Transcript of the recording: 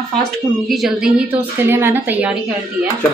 Fast खोलूँगी जल्दी ही, तो उसके लिए मैंने तैयारी कर दी है।